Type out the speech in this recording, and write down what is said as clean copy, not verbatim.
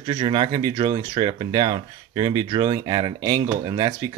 You're not going to be drilling straight up and down. You're going to be drilling at an angle, and that's because